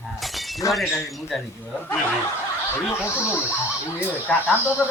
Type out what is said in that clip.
હા, એ વાત તારી મુદ્દાની કહેવાય હો. ઘડીઓ ખોટું ન હોય. હા, એવું કામ તો.